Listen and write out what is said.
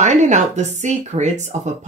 Finding out the secrets of a